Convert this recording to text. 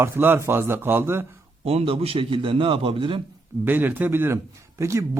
Artılar fazla kaldı. Onu da bu şekilde ne yapabilirim? Belirtebilirim. Peki.